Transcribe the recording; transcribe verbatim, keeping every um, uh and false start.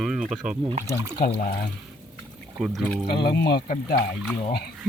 Yung kasama oh. Diyan ka lang. Kudo. Ka lang mga kadayo.